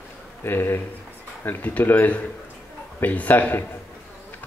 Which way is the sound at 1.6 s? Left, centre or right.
Left.